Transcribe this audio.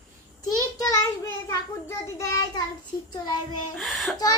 ঠিক চলে আসবে, ঠাকুর যদি দেয় তাহলে ঠিক চলে আসবে। চল।